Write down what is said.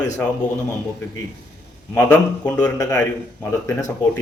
വയസ്സാവാൻ പോകുന്ന മമ്മൂക്കയ്ക്ക് മതം കൊണ്ടുവരേണ്ട കാര്യവും മതത്തിനെ സപ്പോർട്ട്.